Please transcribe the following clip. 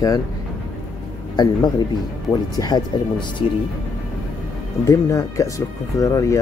كان المغربي والاتحاد المنستيري ضمن كأس الكونفدرالية.